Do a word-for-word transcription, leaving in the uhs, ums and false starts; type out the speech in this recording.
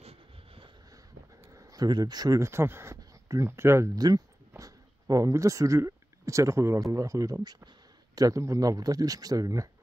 Böyle şöyle tam dün geldim. Babam bir de sürü içeri koyuyorum, koyuyormuş. Geldim, bunlar burada girişmişler birbirine.